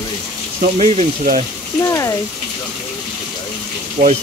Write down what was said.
It's not moving today. No. Why is